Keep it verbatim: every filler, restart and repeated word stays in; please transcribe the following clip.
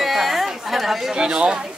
Gino?